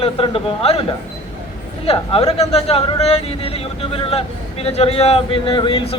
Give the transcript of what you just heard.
എത്ര ഉണ്ട് ഇപ്പോൾ? ആരുമില്ല, ഇല്ല. അവരൊക്കെ എന്താ വെച്ചാൽ അവരുടെ രീതിയിൽ യൂട്യൂബിലുള്ള പിന്നെ ചെറിയ പിന്നെ റീൽസ്.